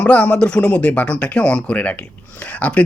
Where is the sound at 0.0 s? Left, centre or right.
Left.